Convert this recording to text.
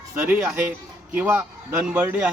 सरी आहे किंवा धनबर्डी आहे.